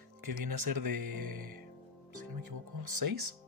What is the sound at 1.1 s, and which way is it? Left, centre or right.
Music, right.